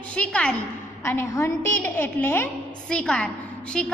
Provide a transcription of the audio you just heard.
શિકારી અને હન્ટેડ એટલે શિકાર. શિકાર.